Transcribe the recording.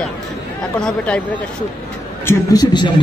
এখন হবে tiebreaker shoot. 24শে December.